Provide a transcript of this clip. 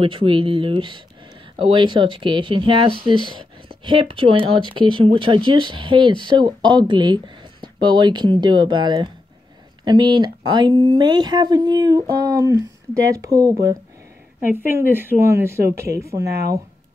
Which really loose. A waist articulation. He has this hip joint articulation, which I just hate. It's so ugly, but what you can do about it. I mean, I may have a new Deadpool, but I think this one is okay for now.